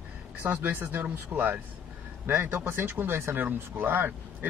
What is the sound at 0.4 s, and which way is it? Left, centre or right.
Speech, right.